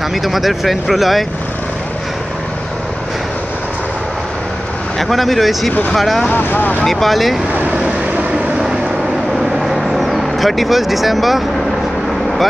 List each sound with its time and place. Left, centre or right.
0.1 s speech: centre
4.9 s speech: centre
6.3 s speech: left
6.8 s speech: centre
7.7 s vehicle: right
9.6 s vehicle: centre